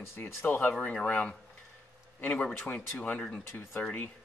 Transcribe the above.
See, it's still hovering around anywhere between 200 and 230.